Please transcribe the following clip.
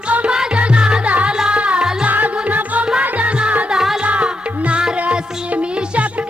माझ्या नादाला, लागू नको माझ्या नादाला. नारसी मी.